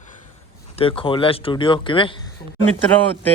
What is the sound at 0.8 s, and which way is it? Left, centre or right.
Speech, centre.